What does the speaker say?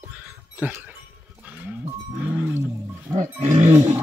चल।